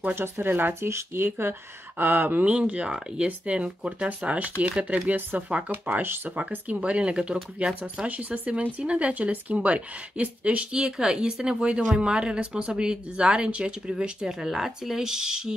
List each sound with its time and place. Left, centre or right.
0.1 s speech: right
0.8 s speech: right
5.0 s speech: right
10.8 s a woman's voice: centre